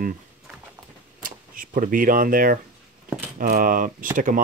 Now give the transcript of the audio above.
Just put a bead on there, stick them